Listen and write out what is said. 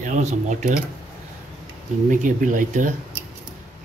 Add on some water to make it a bit lighter.